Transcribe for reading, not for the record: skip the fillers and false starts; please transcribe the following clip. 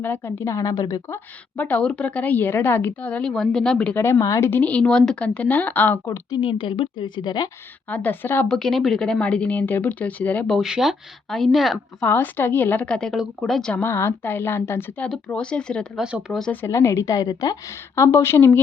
ಕಂತಿನ ಹಣ ಬರಬೇಕು. ಬಟ್ ಅವ್ರ ಪ್ರಕಾರ ಎರಡಾಗಿತ್ತು, ಅದರಲ್ಲಿ ಒಂದನ್ನು ಬಿಡುಗಡೆ ಮಾಡಿದ್ದೀನಿ, ಇನ್ನು ಒಂದು ಕಂತನ್ನು ಕೊಡ್ತೀನಿ ಅಂತ ಹೇಳ್ಬಿಟ್ಟು ತಿಳಿಸಿದ್ದಾರೆ. ಆ ದಸರಾ ಹಬ್ಬಕ್ಕೇ ಬಿಡುಗಡೆ ಮಾಡಿದ್ದೀನಿ ಅಂತ ಹೇಳ್ಬಿಟ್ಟು ತಿಳಿಸಿದ್ದಾರೆ. ಬಹುಶಃ ಇನ್ನು ಫಾಸ್ಟಾಗಿ ಎಲ್ಲರ ಖಾತೆಗಳಿಗೂ ಕೂಡ ಜಮಾ ಆಗ್ತಾ ಇಲ್ಲ ಅಂತ ಅನಿಸುತ್ತೆ. ಅದು ಪ್ರೋಸೆಸ್ ಇರುತ್ತಲ್ವ, ಸೊ ಪ್ರೋಸೆಸ್ ಎಲ್ಲ ನಡೀತಾ ಇರುತ್ತೆ. ಬಹುಶಃ ನಿಮಗೆ.